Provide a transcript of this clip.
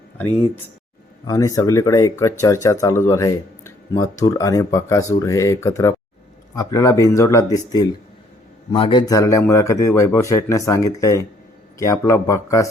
आणि सगळीकडे एकच चर्चा चालू झाली आहे, मथुर आणि बकासूर हे एकत्र आपल्याला बिनजोडला दिसतील. मागेच झालेल्या मुलाखतीत वैभव शेठने सांगितले की आपला.